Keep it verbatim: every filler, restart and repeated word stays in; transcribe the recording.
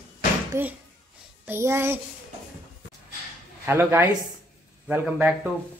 पे भैया है। Hello guys, welcome back to.